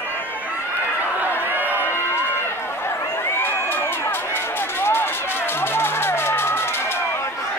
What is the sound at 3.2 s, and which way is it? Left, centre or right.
Run, left.